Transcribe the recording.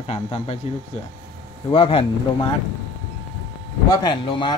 ขามทำไปที่ลูกเสือ หรือว่าแผ่นโลมาร์ หรือว่าแผ่นโลมา